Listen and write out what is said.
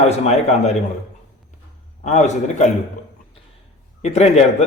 ആവശ്യമായ കാന്താരി മുളക്, ആവശ്യത്തിന് കല്ലുപ്പ്, ഇത്രയും ചേർത്ത്.